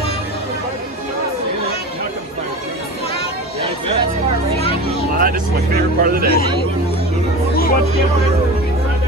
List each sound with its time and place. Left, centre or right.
5.1 s speech: right
7.5 s music: left